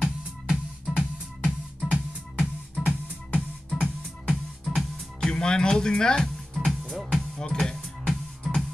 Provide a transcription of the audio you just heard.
Do you mind holding that? No. Okay.